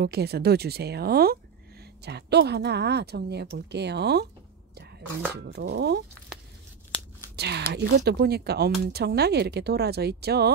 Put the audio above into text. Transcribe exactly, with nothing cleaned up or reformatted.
이렇게 해서 넣어주세요. 자, 또 하나 정리해 볼게요. 자, 이런 식으로. 자, 이것도 보니까 엄청나게 이렇게 돌아져 있죠.